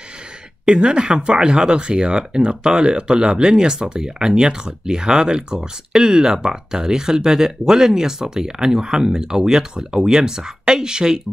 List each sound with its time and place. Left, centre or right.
0.7 s speech: right